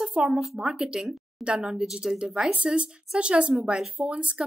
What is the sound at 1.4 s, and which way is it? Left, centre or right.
A woman's voice, centre.